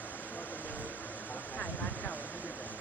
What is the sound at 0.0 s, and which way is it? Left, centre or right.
Vehicle, left.